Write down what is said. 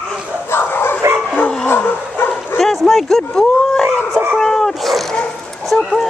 Oh, that's my good boy. I'm so proud. So proud.